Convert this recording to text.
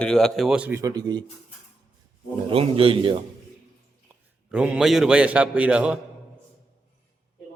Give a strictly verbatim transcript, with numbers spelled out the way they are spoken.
આખી ઓસરી છોટી ગઈ. અને રૂમ જોઈ લ્યો, રૂમ મયુરભાઈએ સાફ કર્યા હો.